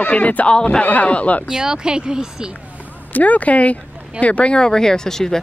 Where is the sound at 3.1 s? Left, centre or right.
Left.